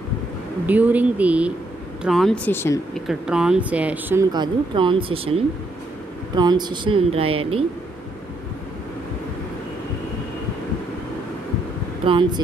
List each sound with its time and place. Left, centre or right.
0.7 s speech: centre
3.1 s speech: centre; by 7.6 s right
12.1 s speech: centre